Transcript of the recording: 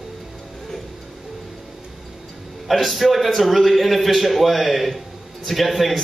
I just feel like that's a really inefficient way to get things